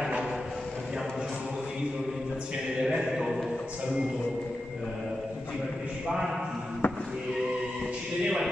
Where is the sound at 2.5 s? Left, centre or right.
Centre.